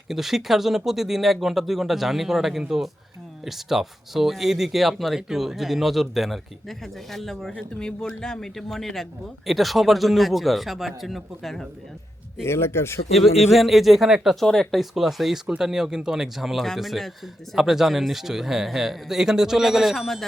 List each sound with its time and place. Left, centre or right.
0.1 s speech: centre
7.5 s speech: centre
12.5 s speech: left
13.1 s speech: centre